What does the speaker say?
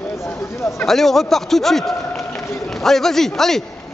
Allez, on repart tout de suite. Allez, vas-y, allez.